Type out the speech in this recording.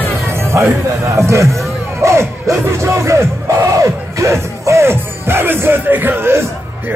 I hear that laughter. Oh, it's the Joker! Oh, kids! Oh, Batman's gonna take care of this. Here.